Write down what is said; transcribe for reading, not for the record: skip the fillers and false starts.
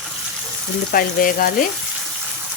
ఉల్లిపాయలు వేగాలి.